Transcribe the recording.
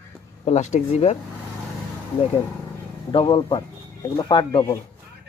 Plastic zipper দেখেন, double part, এগুলো part double.